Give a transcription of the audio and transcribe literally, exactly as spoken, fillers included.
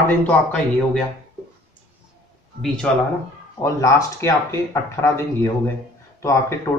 दिन तो आपका ये हो गया बीच वाला, है ना, और लास्ट के आपके अट्ठारह दिन ये हो गए, तो आपके टोटल।